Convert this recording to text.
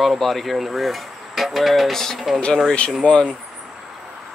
Throttle body here in the rear. Whereas on generation 1,